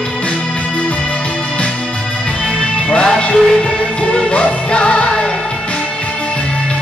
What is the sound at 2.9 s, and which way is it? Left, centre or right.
Music, left.